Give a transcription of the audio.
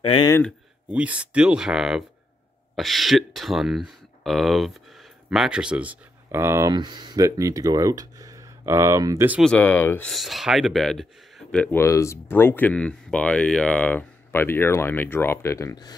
And we still have a shit ton of mattresses that need to go out. This was a Hide-A-Bed that was broken by the airline. They dropped it, and